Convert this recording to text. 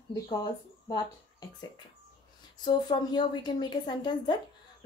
because, but, etc. So from here we can make a sentence that